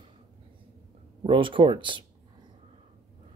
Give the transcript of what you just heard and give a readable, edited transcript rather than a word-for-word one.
Rose quartz.